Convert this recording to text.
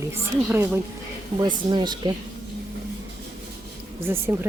7 гривень без знижки. За 7 гривень.